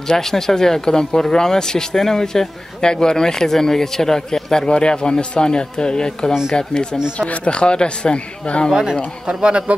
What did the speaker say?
جشنش از یا کدام پروگرام است شیشته نمی‌شه، یک بار میخیزن می‌گه چرا که درباره افغانستان یا یک کدام گپ می‌زنه. افتخار هستن به همه. قربانت.